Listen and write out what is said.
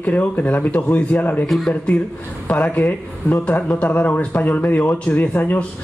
Creo que en el ámbito judicial habría que invertir para que no tardara un español medio 8 o 10 años.